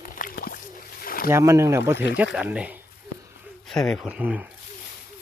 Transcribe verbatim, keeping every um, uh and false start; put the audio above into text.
ยามมันหนึ่งแล้วบ่ถือจักอันเลย ใส่ไปผลหนึ่ง